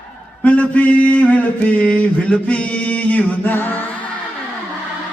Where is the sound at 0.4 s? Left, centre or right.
Centre.